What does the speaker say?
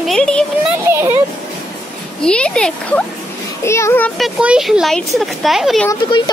Video बना ले। ये देखो, यहाँ पे कोई लाइट्स रखता है और यहाँ पे कोई।